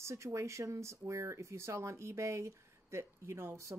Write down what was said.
Situations where if you sell on eBay that, you know,